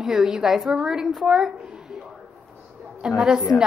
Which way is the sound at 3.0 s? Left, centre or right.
Centre.